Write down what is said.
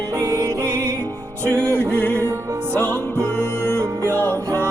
들리니 주 음성 분명하다.